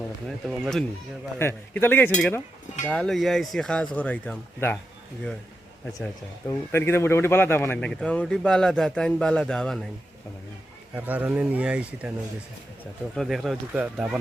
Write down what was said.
তো আমরা শুনি। কিতা লেগে আইছুন কেন? দা লইয়া আইছি, কাজ করাইতাম। দা? জি। আচ্ছা, আচ্ছা। তো তাইন কিতা মোটামুটি বালা দা বানাইন না কিতা? মোটামুটি বালা দা, তাইন বালা দা বানাইন। বানাইন। তার কারণে নিয়া আইছি তানর গেছে। আচ্ছা, তো আপনারা দেখরা হয়তো দা।